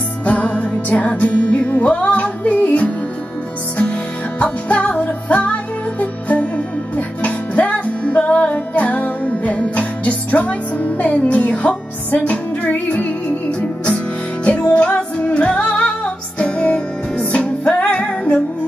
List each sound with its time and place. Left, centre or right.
0.2 s music: left
4.4 s music: left